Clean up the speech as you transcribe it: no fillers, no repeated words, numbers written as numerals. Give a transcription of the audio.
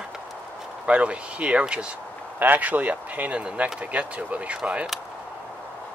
Right over here, which is actually a pain in the neck to get to, but let me try it.